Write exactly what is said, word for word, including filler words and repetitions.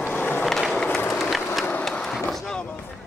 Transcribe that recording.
Snel man.